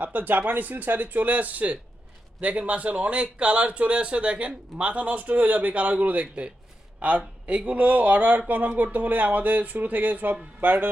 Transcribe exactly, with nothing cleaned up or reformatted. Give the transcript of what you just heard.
আপনার জাপানি সিল্ক শাড়ি চলে আসছে। দেখেন মাশাআল্লাহ, অনেক কালার চলে আসছে, দেখেন মাথা নষ্ট হয়ে যাবে কালারগুলো দেখতে। আর এইগুলো অর্ডার কনফার্ম করতে হলে আমাদের শুরু থেকে সব বারোটা।